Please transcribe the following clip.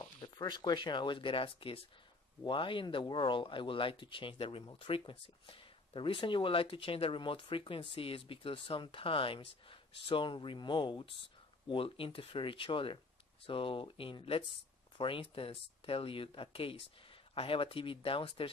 The first question I always get asked is, why in the world I would like to change the remote frequency? The reason you would like to change the remote frequency is because sometimes some remotes will interfere each other. So let's for instance tell you a case. I have a TV downstairs.